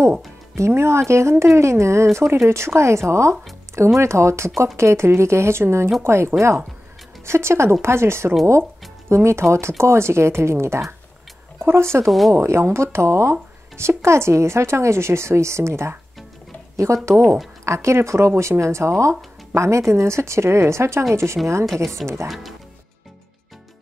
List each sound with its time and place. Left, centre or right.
0.6 s speech: right
22.0 s speech: centre